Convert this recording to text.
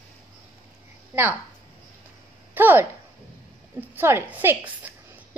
Now, sixth.